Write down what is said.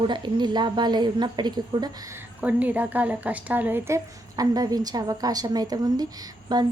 కూడా ఎన్ని లాభాలు ఉన్నప్పటికీ కూడా కొన్ని రకాల కష్టాలు అయితే అనుభవించే అవకాశం అయితే ఉంది.